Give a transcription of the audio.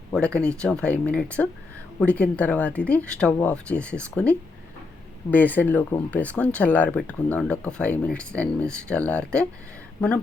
ఉడకనిచ్చాం 5 minutes. ఉడికిన తర్వాత ఇది స్టవ్ ఆఫ్ చేసేసుకుని బేసన్లోకి వంపేసుకొని చల్లారి పెట్టుకుందాం. ఒక 5 మినిట్స్ 10 మినిట్స్ చల్లారితే మనం.